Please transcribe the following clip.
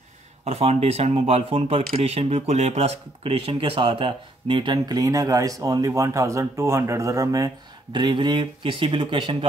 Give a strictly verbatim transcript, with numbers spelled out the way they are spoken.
Irfan decent mobile phone पर। Condition बिल्कुल ए plus condition के साथ है, neat and clean है guys. Only one thousand two hundred dirham में, डिलीवरी किसी भी लोकेशन पे।